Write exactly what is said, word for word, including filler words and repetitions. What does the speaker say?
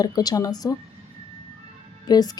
सारखं छान असं प्रेस.